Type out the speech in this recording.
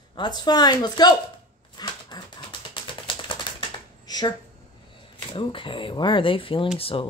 That's fine. Let's go. Sure. Okay, why are they feeling so